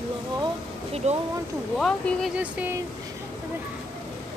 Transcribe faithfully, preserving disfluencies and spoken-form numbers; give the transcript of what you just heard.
If you don't want to walk, you can just stay.